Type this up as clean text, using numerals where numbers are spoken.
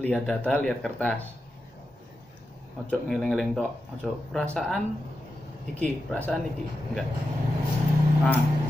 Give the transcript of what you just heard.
Lihat data, lihat kertas. Ojo ngeling-ngeling tok, ojo perasaan iki, perasaan iki, enggak. Nah.